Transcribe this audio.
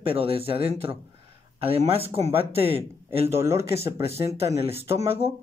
Pero desde adentro. Además combate el dolor que se presenta en el estómago.